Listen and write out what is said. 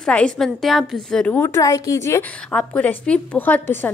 Fries बनते हैं। आप ज़रूर ट्राई कीजिए, आपको रेसिपी बहुत पसंद।